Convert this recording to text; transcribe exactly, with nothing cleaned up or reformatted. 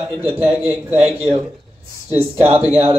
Into pegging, thank you. Just copping out.